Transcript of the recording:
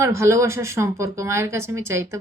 আর ভালোবাসার সম্পর্ক, মায়ের কাছে আমি চাইতে।